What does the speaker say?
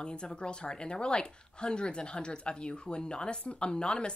Longings of a Girl's Heart. And there were like hundreds and hundreds of you who anonymously